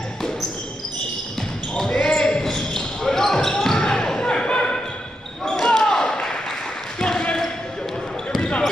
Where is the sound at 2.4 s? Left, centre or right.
Centre.